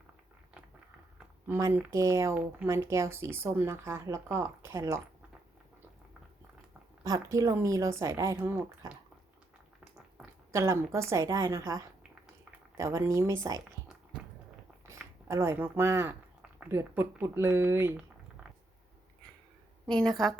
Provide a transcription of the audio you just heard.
มันแก้วสีส้มนะคะ แล้วก็แครอท ผักที่เรามีเราใส่ได้ทั้งหมดค่ะ กะหล่ำก็ใส่ได้นะคะ แต่วันนี้ไม่ใส่ อร่อยมากๆ เดือดปุดๆเลย นี่นะคะ